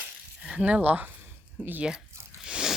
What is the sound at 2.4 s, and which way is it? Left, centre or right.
Crunch, centre.